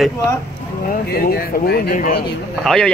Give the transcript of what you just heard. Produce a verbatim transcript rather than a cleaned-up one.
Phải bún ghê kìa. Thổi vô.